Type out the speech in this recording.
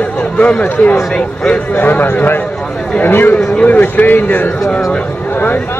Burma Theater. Burma, right. And we were trained as